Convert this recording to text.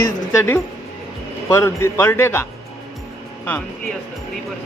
चा due per day का? हां. मंथली असतं, 3%.